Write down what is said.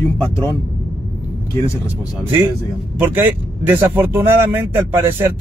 Un patrón. ¿Quién es el responsable? Sí, porque desafortunadamente al parecer.